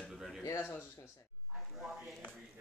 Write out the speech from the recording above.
Right here. Yeah, that's what I was just gonna say. I can walk in.